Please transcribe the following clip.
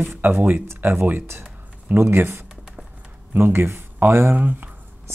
Avoid, avoid, not give, not give iron.